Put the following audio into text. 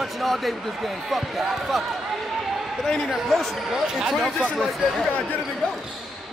Punching all day with this game. Fuck that. Fuck it. It ain't even that personal, bro. In transition like that, you gotta get it and go.